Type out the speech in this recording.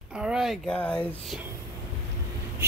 All right, guys.